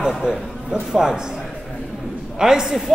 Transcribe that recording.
Até, tanto faz. Aí se for